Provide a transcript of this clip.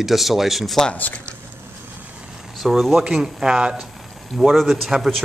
Distillation flask. So we're looking at what are the temperatures.